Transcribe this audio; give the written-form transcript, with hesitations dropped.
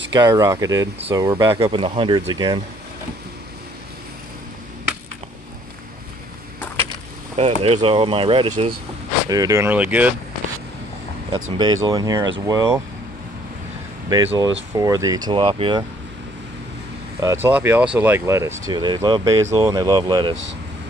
Skyrocketed, so we're back up in the hundreds again. There's all my radishes. They're doing really good. Got some basil in here as well. Basil is for the tilapia. Tilapia also like lettuce too. They love basil and they love lettuce.